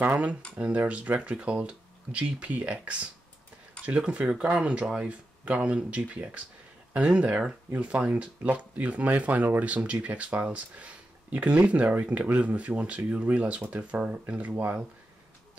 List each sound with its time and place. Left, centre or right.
0.0 s speech: right
0.6 s speech: right